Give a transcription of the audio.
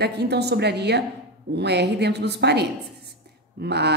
Aqui, então, sobraria um R dentro dos parênteses. Mais.